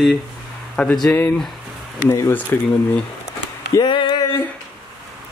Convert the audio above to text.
Ate Jane, Nate was cooking with me. Yay!